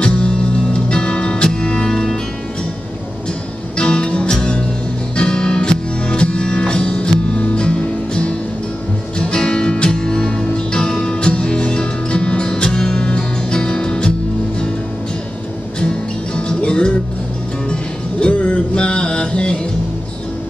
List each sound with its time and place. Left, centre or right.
0.8 s music: left
1.9 s music: centre
3.7 s music: left
16.3 s music: left
18.2 s music: left